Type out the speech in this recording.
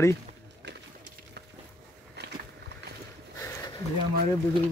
ये हमारे बुजुर्ग।